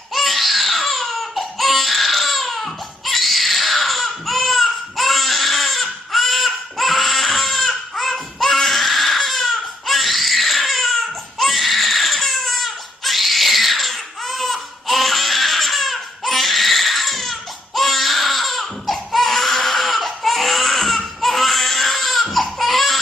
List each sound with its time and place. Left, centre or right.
0.1 s baby cry: centre